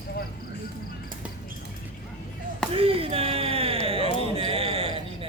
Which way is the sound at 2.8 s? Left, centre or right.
Right.